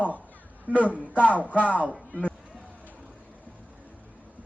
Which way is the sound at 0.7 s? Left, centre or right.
Right.